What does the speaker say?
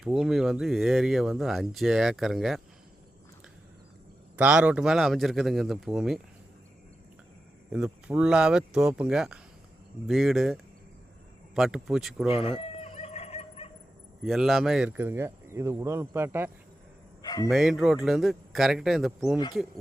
பூமி வந்து ஏரியா வந்து 5 ஏக்கருங்க. தார் ரோட்டு மேலே அமைஞ்சிருக்குதுங்க இந்த பூமி. இந்த ஃபுல்லாகவே தோப்புங்க. வீடு, பட்டுப்பூச்சி குடோனு எல்லாமே இருக்குதுங்க. இது உடுமலைப்பேட்டை மெயின் ரோட்லேருந்து கரெக்டாக இந்த பூமிக்கு.